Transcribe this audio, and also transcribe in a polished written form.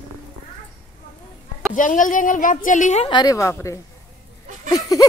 जंगल जंगल बात चली है। अरे बाप रे।